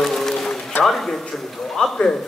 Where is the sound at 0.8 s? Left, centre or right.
Centre.